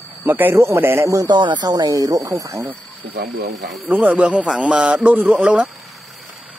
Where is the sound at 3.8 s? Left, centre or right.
Right.